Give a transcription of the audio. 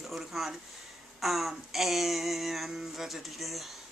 Otakon. And.